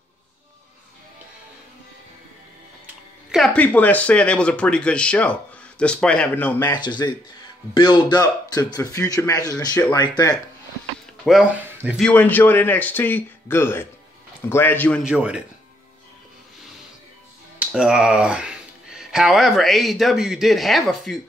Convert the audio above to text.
Got people that said it was a pretty good show, despite having no matches. They build up to future matches and shit like that. Well, if you enjoyed NXT, good. I'm glad you enjoyed it. However, AEW did have a few.